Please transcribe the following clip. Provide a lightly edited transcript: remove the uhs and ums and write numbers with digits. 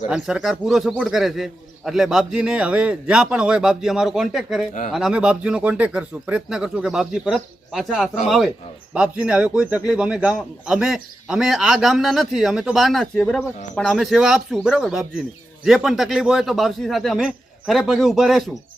અને સરકાર પૂરો સપોર્ટ કરે છે. એટલે બાપજીને હવે જ્યાં પણ હોય બાપજી અમારો કોન્ટેક્ટ કરે અને અમે બાપજીનો કોન્ટેક્ટ કરશું, પ્રયત્ન કરશું કે બાપજી પરત પાછા આશ્રમ આવે. બાપજીને હવે કોઈ તકલીફ, અમે આ ગામના નથી, અમે તો બહારના જ છીએ, બરાબર, પણ અમે સેવા આપશું, બરાબર. બાપજીની જે પણ તકલીફ હોય તો બાપજી સાથે અમે ખરે પગે ઊભા રહેશું.